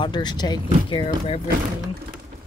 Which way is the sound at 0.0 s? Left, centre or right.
Centre.